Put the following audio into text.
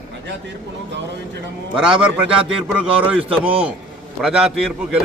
ప్రజా తీర్పును గౌరవించడము. బరాబర్ ప్రజా తీర్పును గౌరవిస్తాము. ప్రజా తీర్పు.